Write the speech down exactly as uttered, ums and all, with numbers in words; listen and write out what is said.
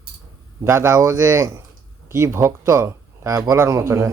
দাদা ও যে কি ভক্ত তা বলার মতো না।